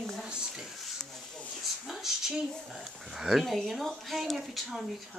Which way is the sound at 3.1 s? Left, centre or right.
Centre.